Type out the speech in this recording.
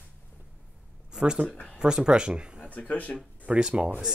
First impression. That's a cushion. Pretty small.